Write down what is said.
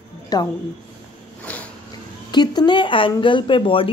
Down. कितने angle पे body